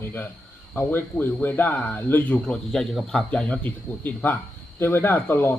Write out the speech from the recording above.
ဒီး အဝဲကွဲးဝဲဒၣ်လၢယိၤကျိာ် ယကဖးပျးညီတံၤသကိးသ့ၣ်တဖၣ် တဲဝဲဒၣ်ตลอด